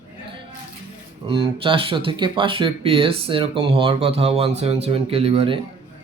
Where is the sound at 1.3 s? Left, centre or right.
Right.